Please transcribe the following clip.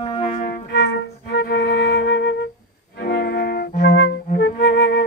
(no speech)